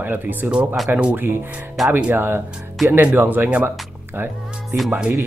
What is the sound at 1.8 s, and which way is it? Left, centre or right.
Speech, centre.